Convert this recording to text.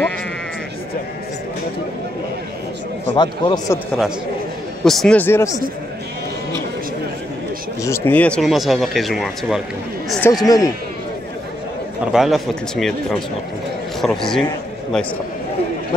4 ذكورة و6 ذكرات. والسنة دايرة في السن؟ جوج ثنيات والمسافة باقي جمعه تبارك الله. 86 4300 درهم تبارك الله. خروف زين الله يسخر.